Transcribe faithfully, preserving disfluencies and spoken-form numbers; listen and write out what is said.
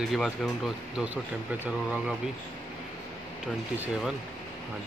की बात करूँ तो दोस्तों टेम्परेचर हो रहा होगा अभी ट्वेंटी सेवन। हाँ।